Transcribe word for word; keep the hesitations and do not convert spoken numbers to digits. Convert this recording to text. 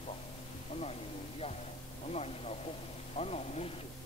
Ufọk, ọnọ nnyịn udia, ọnọ nnyịn okụk, ọnọ moto.